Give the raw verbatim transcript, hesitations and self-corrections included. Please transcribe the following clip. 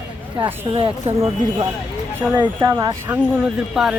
এটা আসলে একটা নদীর পাড়। আসলে এটা না, সাঙ্গু নদীর পাড়।